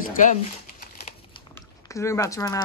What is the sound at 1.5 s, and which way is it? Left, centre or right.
Speech, centre.